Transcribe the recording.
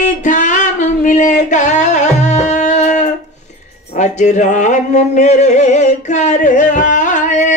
धाम मिलेगा। अज राम मेरे घर आए।